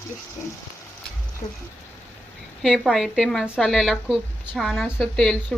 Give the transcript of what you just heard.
दिसतं. हे पाहिजे, ते मसाल्याला खूप छान असं तेल.